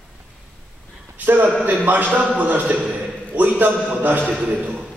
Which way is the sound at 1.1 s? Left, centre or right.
Right.